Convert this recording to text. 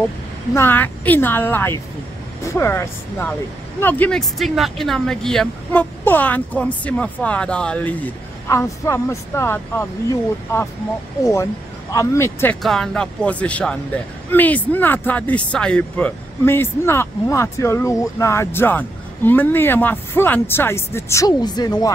Nor inna life personally. No gimmicks ting nuh inna mi game. Mi born come see mi father a lead. And from mi start have youth of mi own, a mi tek on da position deh. Mi is not a disciple. Mi is not Matthew, Luke, nor John. Mi name a Franchise, the chosen one.